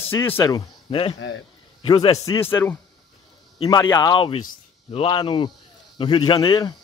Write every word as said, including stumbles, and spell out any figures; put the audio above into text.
Cícero, né? É. José Cícero e Maria Alves, lá no, no Rio de Janeiro.